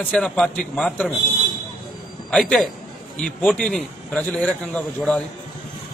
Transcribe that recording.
జనసేన పార్టీకి మాత్రమే. అయితే ఈ పోటీని ప్రజలు ఏ రకంగా చూడాలి?